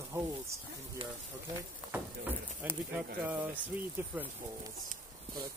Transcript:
Holes in here, okay? And we cut three different holes.